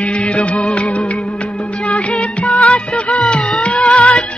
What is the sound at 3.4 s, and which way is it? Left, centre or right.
Music, left.